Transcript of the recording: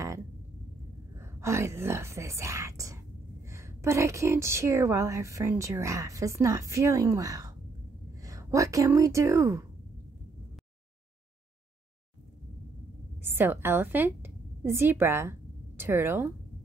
I love this hat, but I can't cheer while our friend Giraffe is not feeling well. What can we do? So elephant, zebra, turtle,